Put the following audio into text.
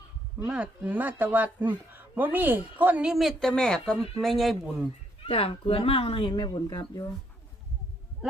มาแตะวัดบ่มีคนนิมิตแต่แม่กับแม่ใหญ่บุญ จ้าเกินมากมันเห็นแม่บุญกลับอยู่